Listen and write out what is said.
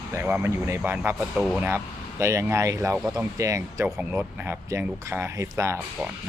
แต่ว่ามันอยู่ในบานพับประตูนะครับ แต่ยังไงเราก็ต้องแจ้งเจ้าของรถนะครับ แจ้งลูกค้าให้ทราบก่อน